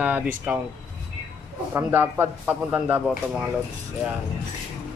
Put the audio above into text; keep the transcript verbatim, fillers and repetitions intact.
Na discount. From Dapat papuntang Davao to mga lods. Ayan.